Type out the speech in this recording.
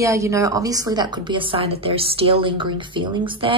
You know, obviously that could be a sign that there's still lingering feelings there.